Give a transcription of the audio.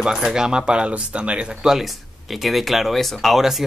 Baja gama para los estándares actuales. Que quede claro eso. Ahora sí.